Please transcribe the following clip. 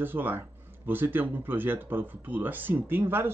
Solar. Você tem algum projeto para o futuro? Assim, tem vários.